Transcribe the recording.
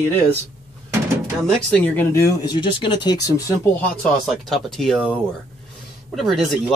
It is. Now, next thing you're going to do is you're just going to take some simple hot sauce like Tapatio or whatever it is that you